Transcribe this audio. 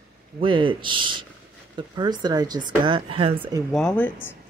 Which the purse that I just got has a wallet.